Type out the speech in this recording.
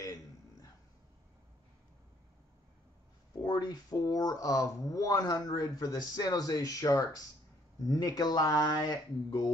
44 of 100 for the San Jose Sharks, Nikolai.